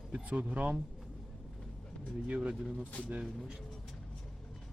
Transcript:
500 грам, євро 99, бачите.